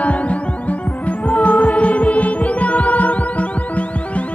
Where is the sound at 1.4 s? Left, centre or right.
Left.